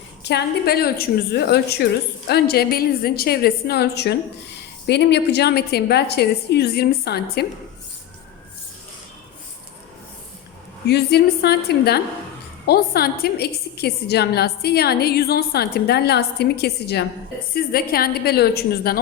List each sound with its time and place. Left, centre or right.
0.2 s a woman's voice: left
10.8 s a woman's voice: left